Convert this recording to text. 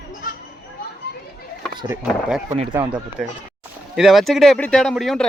சரி, பேக் பண்ணிட்டு தான் வந்து அப்போ தேட. இதை வச்சுக்கிட்டே எப்படி தேட முடியுன்ற.